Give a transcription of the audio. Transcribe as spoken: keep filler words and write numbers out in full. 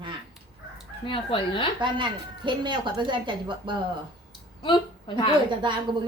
ฮะ แมวข่อยนะ ป้านนั่นเห็นแมวข่อยไปเพื่อนจะบ่บ่ เออข่อยถาม เออจะตามก็บ่